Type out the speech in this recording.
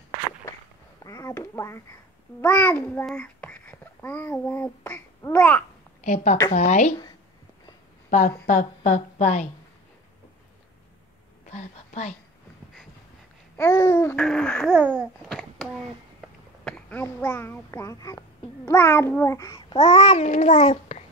É papai? Papai. Fala, papai.